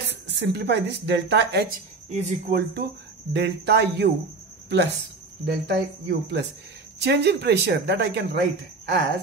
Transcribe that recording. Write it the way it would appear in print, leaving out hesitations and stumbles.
Simplify this, delta H is equal to delta U plus change in pressure, that I can write as.